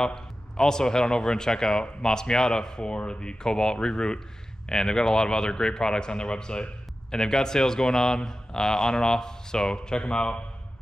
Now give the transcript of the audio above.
Also head on over and check out Mas Miata for the Cobalt reroot, and they've got a lot of other great products on their website. And they've got sales going on and off, so check them out.